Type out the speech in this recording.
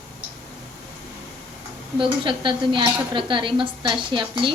बघू शकता तुम्ही, अशा प्रकारे मस्त अशी आपली.